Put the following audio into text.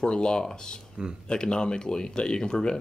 For loss economically that you can prevent.